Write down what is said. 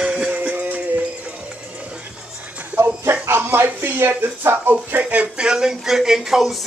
Okay, I might be at the top, okay, and feeling good and cozy.